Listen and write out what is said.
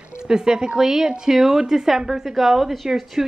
Specifically, 2 Decembers ago, this year's 2